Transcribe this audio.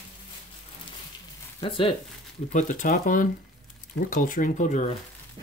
That's it. We put the top on. We're culturing Podura.